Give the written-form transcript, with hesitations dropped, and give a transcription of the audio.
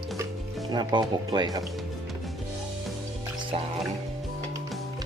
น้ำเปล่า6ถ้วยครับ 3